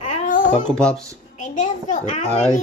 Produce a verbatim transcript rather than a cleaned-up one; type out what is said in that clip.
Funko Pops I that I.